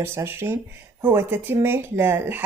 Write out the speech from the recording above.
درس 20 هو تتمة.